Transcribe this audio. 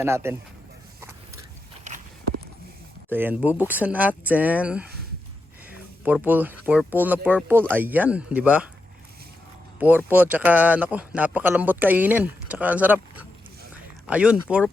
Natin. So ayan, bubuksan natin. Purple, purple na purple. Ayan, di ba? Purple, tsaka nako, napakalambot kainin. Tsaka ang sarap. Ayun, purple.